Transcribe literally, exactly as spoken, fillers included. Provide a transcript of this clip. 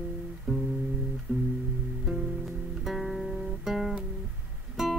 (no speech)